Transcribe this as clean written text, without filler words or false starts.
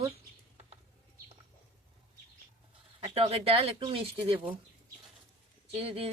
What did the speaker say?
আর টকের ডাল একটু মিষ্টি দেবো, চিনি দিয়ে।